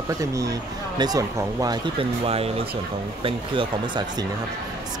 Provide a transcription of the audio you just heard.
ก็จะมีในส่วนของไวน์ที่เป็นไวน์ในส่วนของเป็นเครือของบริษัทสิงห์นะครับ